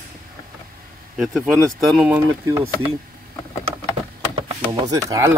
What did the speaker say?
Este fan está nomás metido así. Nomás se jala.